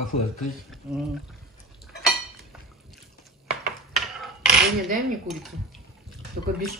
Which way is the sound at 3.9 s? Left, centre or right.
Centre.